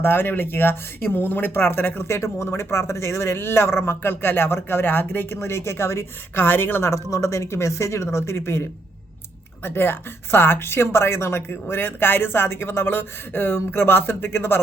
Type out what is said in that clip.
മാതാവിനെ വിളിക്കുക. ഈ 3 മണി പ്രാർത്ഥന കൃത്യമായിട്ട് 3 മണി പ്രാർത്ഥന ചെയ്തവരെല്ലാവരുടെ മക്കൾക്ക് അല്ലെ അവർക്ക് അവർ ആഗ്രഹിക്കുന്നതിലേക്കൊക്കെ അവർ കാര്യങ്ങൾ നടത്തുന്നുണ്ടെന്ന് എനിക്ക് മെസ്സേജ് ഇടുന്നുണ്ട് ഒത്തിരി പേര്. മറ്റേ സാക്ഷ്യം പറയുന്ന കണക്ക് ഒരു കാര്യം സാധിക്കുമ്പോൾ നമ്മൾ കൃപാസനത്തിലേക്കെന്ന്.